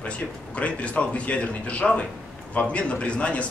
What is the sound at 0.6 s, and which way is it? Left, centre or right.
A man's voice, left.